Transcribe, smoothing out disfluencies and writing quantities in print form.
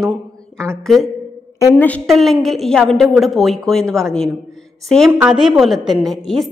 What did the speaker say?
അനക്ക് എന്നെ ഇഷ്ടമല്ലെങ്കിൽ ഈ അവന്റെ കൂടെ പോയിക്കോ എന്ന് പറഞ്ഞിരുന്നു. സെയിം അതേപോലെ തന്നെ ഈ.